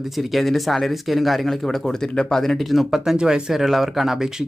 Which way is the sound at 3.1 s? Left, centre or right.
Centre.